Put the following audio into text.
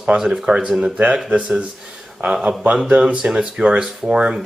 Positive cards in the deck. This is abundance in its purest form.